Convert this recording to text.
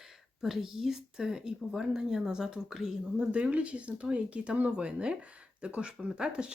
Переїзд і повернення назад в Україну, не дивлячись на те, які там новини, також пам'ятайте, що